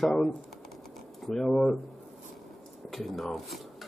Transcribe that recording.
Schauen. Jawohl. Genau.